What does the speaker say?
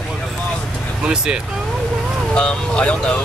Let me see it. I don't know.